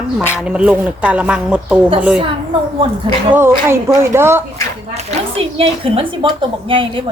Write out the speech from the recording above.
หมานี่มันลงในกาละมังหมดตูมาเลย สั่งนวน เออไอ้เบยเด้อ มันสิใหญ่ขึ้นมันสิบ่ตัวบักใหญ่เลยบ่